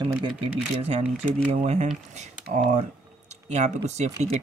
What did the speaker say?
Customer care के details यहाँ नीचे दिए हुए हैं और यहाँ पे कुछ सेफ्टी के।